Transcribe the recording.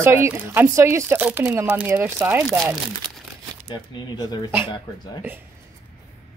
I'm so used to opening them on the other side that... Yeah, Panini does everything backwards, eh?